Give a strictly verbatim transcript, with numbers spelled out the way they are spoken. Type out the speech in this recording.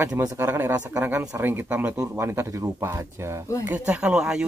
Kan zaman sekarang kan, era sekarang kan sering kita melihat tuh wanita dari rupa aja. Wah. Kecah kalau ayu.